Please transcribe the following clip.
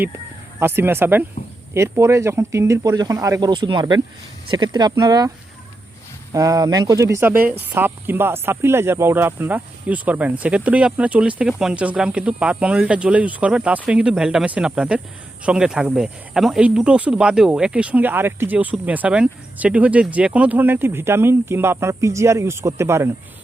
80 মেশাবেন। এরপরে যখন 3 দিন পরে যখন আরেকবার ওষুধ মারবেন, সেক্ষেত্রে আপনারা ম্যানকোজেব হিসাবে সাপ কিংবা সাফিলাইজার পাউডার আপনারা ইউজ করবেন। সেক্ষেত্রেই আপনারা 40 থেকে 50 গ্রাম কিন্তু পার 15 লিটার জলে ইউজ করবেন। তার সঙ্গে কিন্তু ভেলটামেসিন আপনাদের সঙ্গে থাকবে। এবং এই দুটো ওষুধ বাদেও একই সঙ্গে আরেকটি যে ওষুধ মেশাবেন সেটি হচ্ছে যে কোনো ধরনের একটি ভিটামিন কিংবা আপনারা পিজিআর ইউজ করতে পারেন।